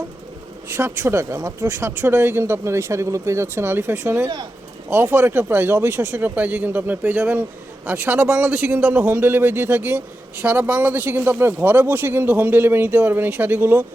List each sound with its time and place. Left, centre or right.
0.7 s speech: right
1.6 s a man's voice: right
2.4 s a man's voice: right